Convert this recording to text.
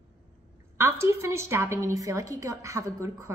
After you finish dabbing and you feel like you have a good coat